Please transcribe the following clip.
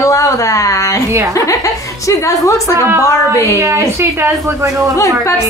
Love that. Yeah. She does looks like a Barbie. Yeah, she does look like a little Look, Barbie.